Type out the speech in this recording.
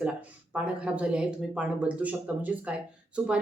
चला, पानं खराब झाली आहे, तुम्ही पानं बदलू शकता. म्हणजेच काय, सुपारी.